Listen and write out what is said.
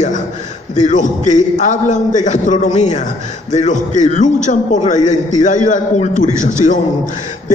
De los que hablan de gastronomía, de los que luchan por la identidad y la culturización.